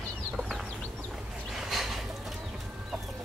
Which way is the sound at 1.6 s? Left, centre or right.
Centre.